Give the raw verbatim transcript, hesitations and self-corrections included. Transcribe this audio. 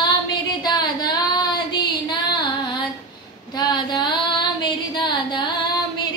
मेरे दादा दीनाथ, दादा मेरे दादा मेरे।